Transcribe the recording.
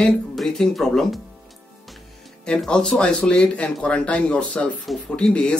And breathing problem, and also isolate and quarantine yourself for 14 days.